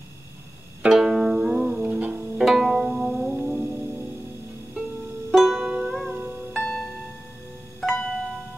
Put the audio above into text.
(no speech)